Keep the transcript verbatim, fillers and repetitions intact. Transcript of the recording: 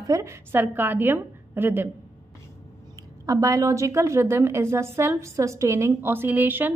फिर circadian rhythm. A biological rhythm is a self-sustaining oscillation.